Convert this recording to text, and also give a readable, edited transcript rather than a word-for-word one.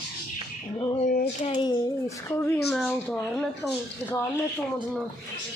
वो एक है ये, इसको भी मैं उतार लेता हूँ, निकाल लेता हूँ मतलब।